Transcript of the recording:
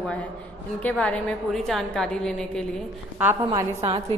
हुआ है। इनके बारे में पूरी जानकारी लेने के लिए आप हमारे साथ।